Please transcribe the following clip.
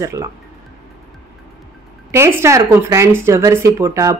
டேஸ்ட்டாக இருக்கும் ஃப்ரெண்ட்ஸ். ஜவ்வரிசி போட்டால்.